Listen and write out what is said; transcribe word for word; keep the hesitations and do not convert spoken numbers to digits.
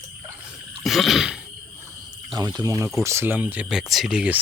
আমি তো মনে করছিলাম যে ব্যাগ ছিঁড়ে গেছে।